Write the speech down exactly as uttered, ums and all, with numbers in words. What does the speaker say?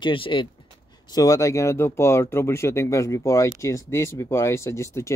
Change it. So what I gonna do for troubleshooting first before I change this, before I suggest to change.